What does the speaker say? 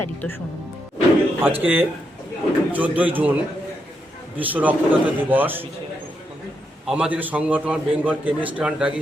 বিস্তারিত শুনুন। আজকে 14ই জুন বিশ্ব রক্তদাতা দিবস। আমাদের সংগঠন বেঙ্গল chemist and drug.